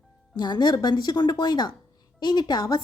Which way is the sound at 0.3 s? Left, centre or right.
Left.